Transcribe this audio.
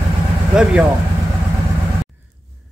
Love y'all.